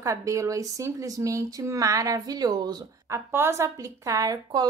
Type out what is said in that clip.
Cabelo aí simplesmente maravilhoso. Após aplicar, coloque